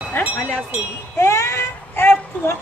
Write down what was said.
Alias Èyí. Ẹkùn.